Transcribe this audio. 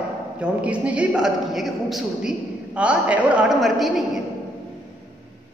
John Keats ने यही बात की है कि खूबसूरती आर्ट है और आर्ट मरती नहीं है।